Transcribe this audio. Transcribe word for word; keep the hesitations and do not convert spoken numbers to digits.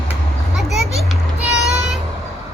Adı bitti.